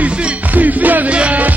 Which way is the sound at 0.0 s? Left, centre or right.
Right.